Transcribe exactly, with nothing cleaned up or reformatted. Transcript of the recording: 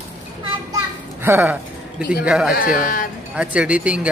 Ditinggal Acil. Acil ditinggal.